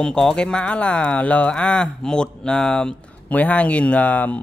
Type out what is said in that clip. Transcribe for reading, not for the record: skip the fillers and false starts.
Có cái mã là LA 1 12.000.